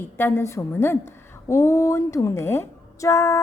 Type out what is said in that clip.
있다는 소문은 온 동네에 쫙.